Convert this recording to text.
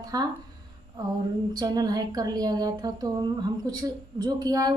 था और channel hack कर लिया गया था। तो हम कुछ जो किया है।